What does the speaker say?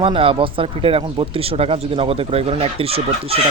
বস্তার ফিটের এখন 3200 টাকা, যদি নগদে ক্রয় করেন 3100 3200 টাকা।